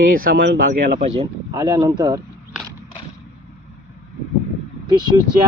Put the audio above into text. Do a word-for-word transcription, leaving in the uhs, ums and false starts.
समान भाग यायला पाहिजे. आल्यानंतर पिशवीच्या.